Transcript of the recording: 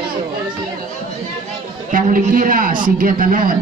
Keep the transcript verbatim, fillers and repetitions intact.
Panghuling tira, sige talon.